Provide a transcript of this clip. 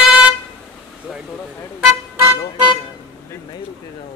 नहीं रुकेगा।